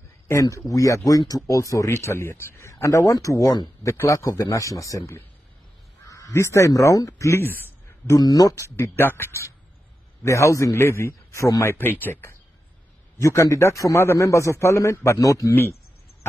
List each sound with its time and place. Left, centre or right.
0.3 s a man's voice: left
1.9 s a man's voice: left
7.4 s a sound: left
8.2 s speech: left
8.5 s a man's voice: left
11.6 s speech: left
13.2 s a man's voice: left